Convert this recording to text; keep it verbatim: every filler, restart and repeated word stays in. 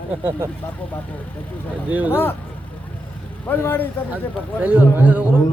બાપો બાપો. દેવ. બોલ માડી તમે જે ભગવાન. પહેલી વાર ભાગે છોકરો.